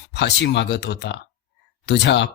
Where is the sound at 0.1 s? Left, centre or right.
Left.